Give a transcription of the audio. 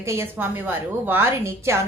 వెంకయ్య స్వామి వారు వారి నిత్య.